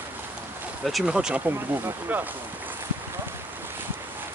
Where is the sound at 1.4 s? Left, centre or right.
Right.